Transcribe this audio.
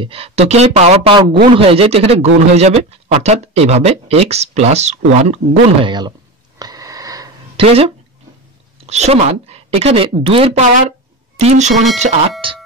তো কি হয়, পাওয়ার পাওয়ার গুণ হয়ে যায়, তো এখানে গুণ হয়ে যাবে, অর্থাৎ এইভাবে x plus 1 গুণ হয়ে গেল, ঠিক আছে, সমান এখানে 2 এর পাওয়ার 3 সমান হচ্ছে 8।